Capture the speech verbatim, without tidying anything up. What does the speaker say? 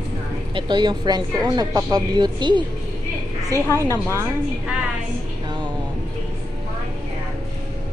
Ito yung friend ko, oh, nagpapa-beauty. Say hi naman. Hi. Oh.